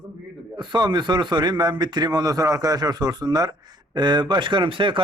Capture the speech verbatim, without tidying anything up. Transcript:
Büyüğüdür yani. Son bir soru sorayım, ben bitireyim, ondan sonra arkadaşlar sorsunlar. Ee, başkanım S K